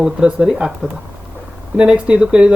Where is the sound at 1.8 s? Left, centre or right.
Centre.